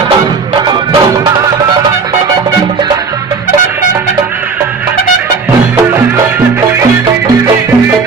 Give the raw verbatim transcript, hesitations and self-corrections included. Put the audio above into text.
(no speech)